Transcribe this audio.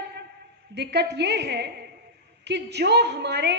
दिक्कत ये है कि जो हमारे।